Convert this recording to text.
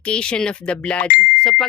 Of the blood. So pag